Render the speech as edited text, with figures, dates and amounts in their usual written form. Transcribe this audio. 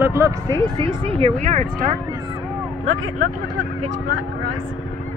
Look, look, see, see, see, here we are. It's darkness. Look, look, look, look, pitch black, guys.